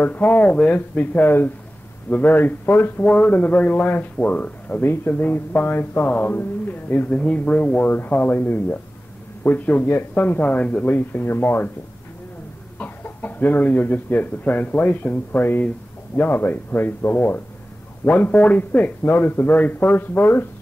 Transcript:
They're called this because the very first word and the very last word of each of these five Psalms is the Hebrew word hallelujah, which you'll get sometimes at least in your margin. Generally you'll just get the translation, praise Yahweh, praise the Lord. 146, notice the very first verse.